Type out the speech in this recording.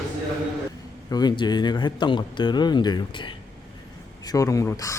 여기 이제 얘네가 했던 것들을 이제 이렇게 쇼룸으로 다.